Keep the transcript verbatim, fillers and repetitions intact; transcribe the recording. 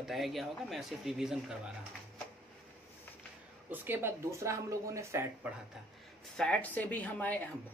बताया गया होगा, मैं सिर्फ रिवीजन करवा रहा हूँ। उसके बाद दूसरा हम लोगों ने फैट पढ़ा था। फैट से भी हम आए, हम।